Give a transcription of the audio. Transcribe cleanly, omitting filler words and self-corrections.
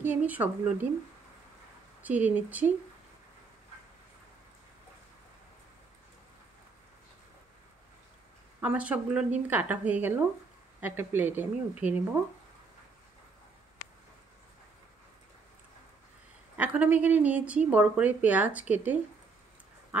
আমি সবগুলো ডিম চিড়ে নিচ্ছি। আমার সবগুলো ডিম কাটা হয়ে গেল, একটা প্লেটে আমি উঠিয়ে নেব। এখন আমি এখানে নিয়েছি বড় করে পেঁয়াজ কেটে।